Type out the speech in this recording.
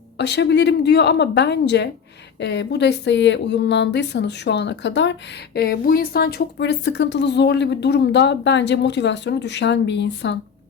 Aşabilirim diyor ama bence bu desteğe uyumlandıysanız şu ana kadar bu insan çok böyle sıkıntılı, zorlu bir durumda bence motivasyonu düşen bir insan.